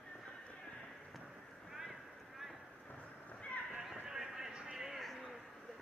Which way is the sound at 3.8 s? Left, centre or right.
Centre.